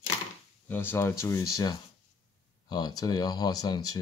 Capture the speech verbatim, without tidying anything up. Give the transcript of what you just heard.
要稍微注意一下，啊，这里要画上去。